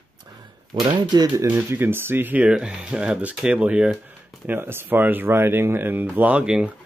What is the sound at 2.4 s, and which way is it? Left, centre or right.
Speech, centre.